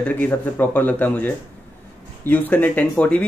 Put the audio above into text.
के हिसाब से प्रॉपर लगता है मुझे। यूज़ करने 1040p।